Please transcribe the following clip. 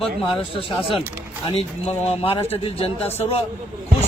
महाराष्ट्र शासन आणि महाराष्ट्रातील जनता सर्व खुश.